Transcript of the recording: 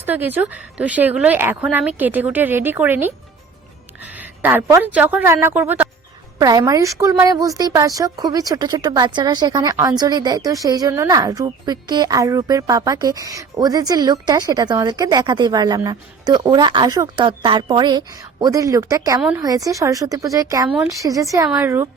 কিছু, তো সেগুলোই এখন আমি কেটে কুটে রেডি করে নিই। তারপর যখন রান্না করব। প্রাইমারি স্কুল মানে বুঝতেই পারছো, খুবই ছোট ছোট বাচ্চারা সেখানে অঞ্জলি দেয়। তো সেই জন্য না রূপকে আর রূপের পাপাকে ওদের যে লুকটা সেটা তোমাদেরকে দেখাতেই পারলাম না। তো ওরা আসুক, তো তারপরে ওদের লুকটা কেমন হয়েছে, সরস্বতী পুজোয় কেমন সেজেছে আমার রূপ।